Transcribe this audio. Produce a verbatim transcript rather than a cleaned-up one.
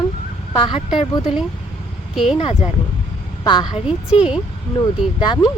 পাহাড়টার বদলে। কে না জানে পাহাড়ের চেয়ে নদীর দামই।